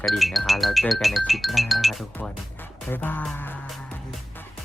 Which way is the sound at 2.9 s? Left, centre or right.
Left.